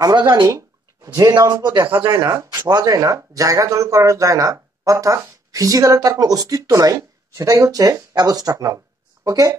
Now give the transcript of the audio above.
আমরা জানি যে নাউনগুলো দেখা যায় না, ছোঁয়া যায় না, জায়গা দখল করা যায় না, অর্থাৎ ফিজিক্যালের তার কোনো অস্তিত্ব নাই, সেটাই হচ্ছে অ্যাবস্ট্রাক্ট নাউন। ওকে।